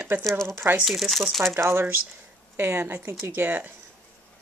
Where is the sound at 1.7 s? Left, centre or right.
Right.